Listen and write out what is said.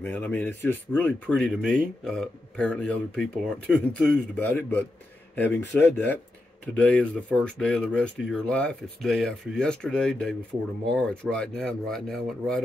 Man. I mean, it's just really pretty to me. Apparently other people aren't too enthused about it, but having said that, today is the first day of the rest of your life. It's day after yesterday, day before tomorrow. It's right now, and right now went right